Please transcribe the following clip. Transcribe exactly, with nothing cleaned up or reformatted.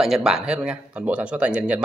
Tại Nhật Bản hết luôn nha, toàn bộ sản xuất tại Nhật Nhật.